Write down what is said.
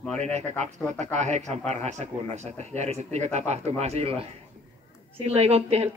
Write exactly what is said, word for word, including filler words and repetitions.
Mä olin ehkä kaksituhattakahdeksan parhaassa kunnossa, että järjestettiinkö tapahtumaa silloin? Silloin ei kotti.